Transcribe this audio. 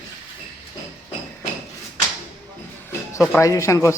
So price విషయానికి వస్తే.